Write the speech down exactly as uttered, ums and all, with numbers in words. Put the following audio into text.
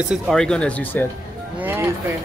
This is Oregon, as you said. Yeah.